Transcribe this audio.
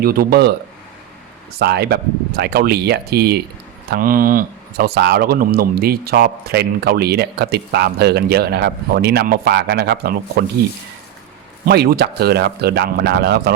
ยูทูบเบอร์ สายแบบสายเกาหลีอ่ะที่ทั้งสาวๆ แล้วก็หนุ่มๆ ที่ชอบเทรนด์เกาหลีเนี่ยก็ติดตามเธอกันเยอะนะครับวันนี้นำมาฝากกันนะครับสำหรับคนที่ ไม่รู้จักเธอนะครับ เธอดังมานานแล้วครับสำหรับ